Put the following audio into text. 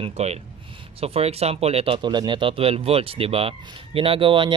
Coil. So for example, ito tulad nito, 12 volts, 'di ba? Ginagawa niya